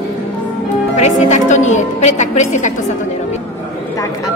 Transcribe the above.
Presne takto nie. Tak presne takto sa to nerobí. Tak a